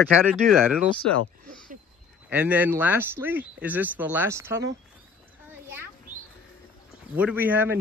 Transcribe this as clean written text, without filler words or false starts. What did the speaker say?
How to do that, it'll sell. And then lastly, is this the last tunnel? Yeah. What do we have in